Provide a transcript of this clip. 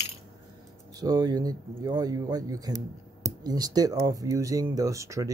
So you need what you can, instead of using those